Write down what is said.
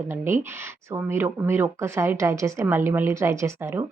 ఉంటుందండి. సో మీరు ఒక్కసారి ట్రై చేస్తే మళ్ళీ మళ్ళీ ట్రై చేస్తారు.